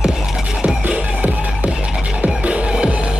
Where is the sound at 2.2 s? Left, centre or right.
Right.